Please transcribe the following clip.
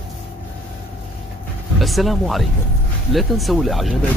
السلام عليكم، لا تنسوا الإعجاب.